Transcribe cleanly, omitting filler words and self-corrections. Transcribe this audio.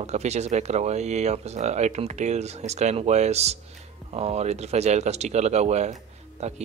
काफ़ी अच्छे से पैक करा हुआ है। ये यहाँ पे आइटम डिटेल्स, इसका इनवॉइस और इधर फ्रेजाइल का स्टिकर लगा हुआ है ताकि।